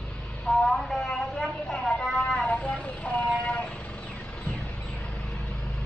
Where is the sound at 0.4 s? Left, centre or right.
Centre.